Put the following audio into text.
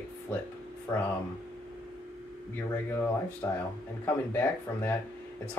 Flip from your regular lifestyle. And coming back from that, it's